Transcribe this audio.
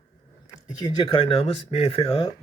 İkinci kaynağımız MFA.